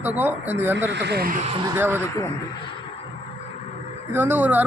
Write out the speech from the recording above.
இந்த எந்திரத்துக்கும் உண்டு, இந்த தேவதைக்கும் உண்டு. இது வந்து ஒரு